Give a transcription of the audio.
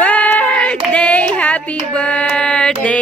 Birthday, happy birthday.